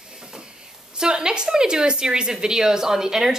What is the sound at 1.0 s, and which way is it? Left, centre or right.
A woman's voice, centre.